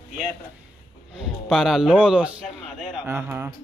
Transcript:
Tierra. O para lodos. Cualquier madera. Ajá.